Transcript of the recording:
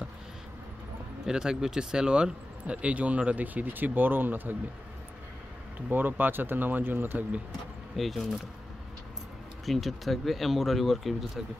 এটা থাকবে হচ্ছে সালোয়ার। আর এই যে ওড়নাটা দেখিয়ে দিচ্ছি, বড় ওড়না থাকবে, বড় পাঁচ হাতে নামার জন্য থাকবে। এই যে ওড়নাটা প্রিন্টেড থাকবে, এমব্রয়ডারি ওয়ার্কের ভিতর থাকবে।